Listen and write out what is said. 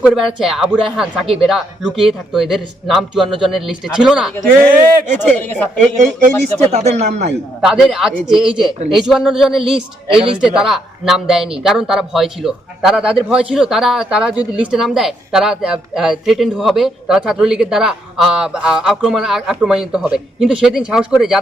করে বেড়াচ্ছে আবু রায়হান, সাকিব, এরা লুকিয়ে থাকতো, এদের নাম 54 জনের লিস্টে ছিল না। এই লিস্টে তাদের নাম নাই। তাদের আজ এই যে এই 54 জনের লিস্ট, এই লিস্টে তারা নাম দেয়নি, কারণ তারা ভয় ছিল, তাদের ভয় ছিল, তারা যদি লিস্টে নাম দেয় তারা থ্রেটেন্ড হবে, তারা ছাত্রলীগের দ্বারা আক্রমণিত হবে। কিন্তু সেদিন সাহস করে যারা